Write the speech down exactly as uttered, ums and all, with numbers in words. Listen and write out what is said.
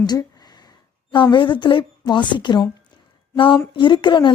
என்று நாம் வேதத்திலே வாசிக்கிறோம். நாம் இருக்கிற.